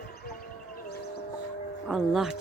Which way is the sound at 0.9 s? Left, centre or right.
Left.